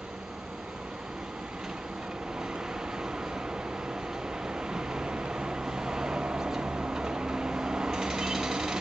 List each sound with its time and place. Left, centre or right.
4.6 s vehicle: centre